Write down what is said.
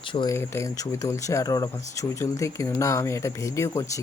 এটা এখানে ছবি তুলছে, আর ওরা ভাবছে ছবি তুলতে, কিন্তু না, আমি এটা ভিডিও করছি।